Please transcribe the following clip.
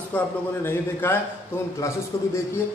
को आप लोगों ने नहीं देखा है तो उन क्लासेस को भी देखिए।